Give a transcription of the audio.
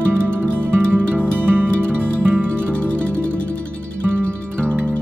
(no speech)